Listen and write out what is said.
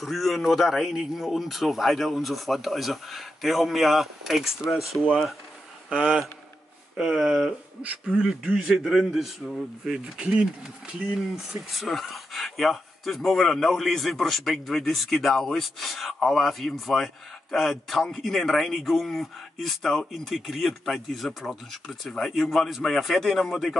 Rühren oder reinigen und so weiter und so fort. Also die haben ja extra so eine Spüldüse drin, das Clean Fixer. Ja, das muss man dann nachlesen im Prospekt, wie das genau heißt. Aber auf jeden Fall, Tankinnenreinigung ist da integriert bei dieser Plattenspritze, weil irgendwann ist man ja fertig, dann muss die